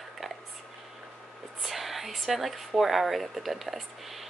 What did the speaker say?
Guys, I spent like 4 hours at the dentist.